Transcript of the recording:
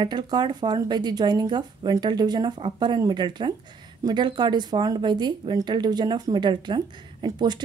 Lateral cord formed by the joining of ventral division of upper and middle trunk. Middle cord is formed by the ventral division of middle trunk, and posterior.